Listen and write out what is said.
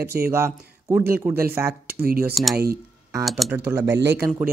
ചെയ്യുക. കൂടുതൽ കൂടുതൽ ഫാക്ട് വീഡിയോസിനായി ആ തൊട്ടടുത്തുള്ള ബെല്ലൈക്കൺ കൂടി.